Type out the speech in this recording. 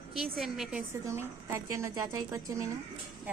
কি সেন্ট মেখে এসছো তুমি? তার জন্য যাচাই করছে মিনু।